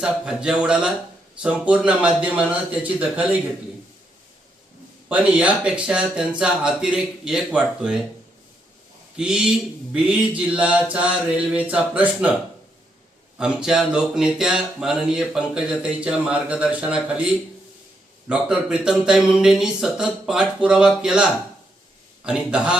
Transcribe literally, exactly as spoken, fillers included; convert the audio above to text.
फज्जा उडाला. संपूर्ण माध्यमानं त्याची दखलही घेतली. पण यापेक्षा त्यांचा अतिरेक एक वाटतोय की बीड जिल्ह्याचा रेल्वेचा प्रश्न आमच्या लोकनेत्या माननीय पंकजाताईच्या मार्गदर्शनाखाली डॉक्टर प्रीतमताई मुंडेंनी सतत पाठपुरावा केला आणि दहा.